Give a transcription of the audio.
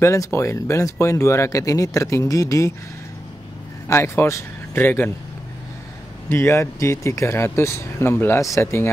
Balance point dua raket ini tertinggi di AX Force Dragon. Dia di 316.